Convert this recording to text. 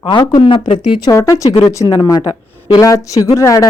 ఆకున్న ప్రతి చోట చిగురు వచ్చిందనమాట. ఇలా చిగురు రావడానికి.